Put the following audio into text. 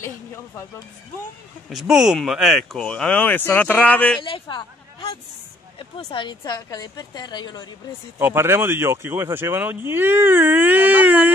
Legno fa proprio boom. Sboom, ecco, avevamo messo una trave. E lei fa "Az", e poi inizia a cadere per terra, io l'ho ripresa. Oh, parliamo degli occhi, come facevano?